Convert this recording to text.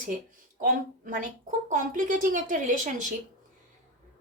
মানে খুব কমপ্লিকেটিং একটা রিলেশনশিপ।